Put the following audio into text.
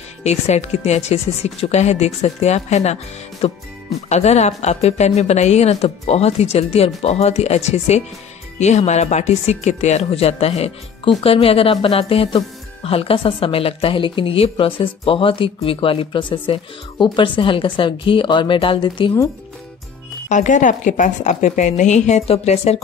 एक साइड कितने अच्छे से सीख चुका है, देख सकते हैं आप, है ना। तो अगर आप आपे पैन में बनाइएगा ना तो बहुत ही जल्दी और बहुत ही अच्छे से ये हमारा बाटी सीख के तैयार हो जाता है। कुकर में अगर आप बनाते हैं तो हल्का सा समय लगता है, लेकिन ये प्रोसेस बहुत ही क्विक वाली प्रोसेस है। ऊपर से हल्का सा घी और मैं डाल देती हूँ। अगर आपके पास आपे पैन नहीं है तो प्रेशर।